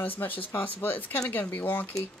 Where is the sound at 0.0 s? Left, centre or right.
Left.